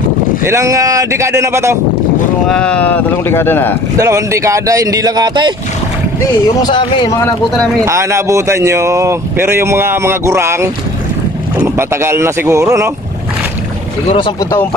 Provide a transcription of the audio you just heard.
Ilang dekada na ba to? Siguro mga 2 dekada na. 2 dekada, hindi lang ata eh. Hindi, yung sa amin, mga nabutan namin. Ah, naabutan nyo. Pero yung mga gurang, matagal na siguro, no? Siguro 10 taon pa.